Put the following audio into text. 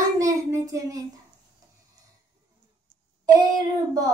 Mehmet Emin Erbay.